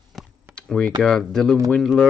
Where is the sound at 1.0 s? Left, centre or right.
Centre.